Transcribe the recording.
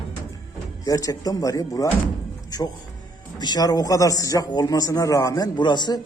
Gerçekten var ya, bura çok dışarı o kadar sıcak olmasına rağmen burası.